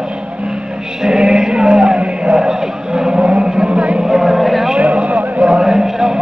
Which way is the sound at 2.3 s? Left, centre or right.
Centre.